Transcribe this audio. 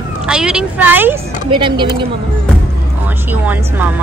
Are you eating fries? Wait, I'm giving you mama. Oh, she wants mama.